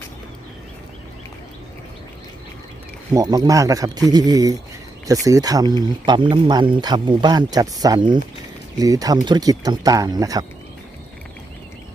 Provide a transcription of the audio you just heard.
เหมาะมากๆนะครับที่จะซื้อทำปั๊มน้ำมันทำหมู่บ้านจัดสรร หรือทำธุรกิจต่างๆนะครับ